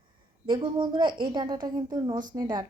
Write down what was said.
দেখুন বন্ধুরা, এই ডাঁটাটা কিন্তু নসনে ডাঁটা।